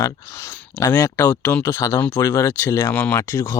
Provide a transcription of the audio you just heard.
আমি একটা অত্যন্ত সাধারণ পরিবারের ছেলে। আমার মাটির ঘর।